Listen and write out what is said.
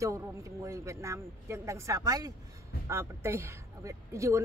ចូលរួមជាមួយវៀតណាមយើងដឹងស្រាប់ហើយប្រទេសយួន។